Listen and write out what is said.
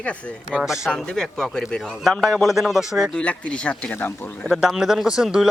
ঠিক আছে, একবার টান দেবে এক পোয়া করে বের হবে। দামটাকে বলে দিন দর্শক। 2,30,000 টাকা দাম পড়বে। এটা দাম নির্ধারণ করছেন 2।